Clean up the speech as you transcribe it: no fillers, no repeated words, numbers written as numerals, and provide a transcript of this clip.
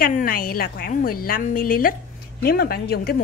Canh này là khoảng 15 ml. Nếu mà bạn dùng cái.